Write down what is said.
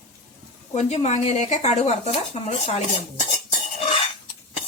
കൊഞ്ചും മാങ്ങയിലേക്ക് കടുക് വറുത്തത് നമ്മൾ താളിക്കാൻ പോകും.